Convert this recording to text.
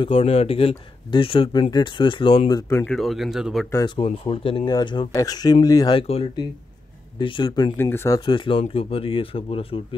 एक और नया article digital printed Swiss lawn with printed organza dupatta, इसको अनफोल्ड करेंगे आज हम। Extremely high quality digital printing के साथ स्विस लॉन के ऊपर ये इसका पूरा सूट।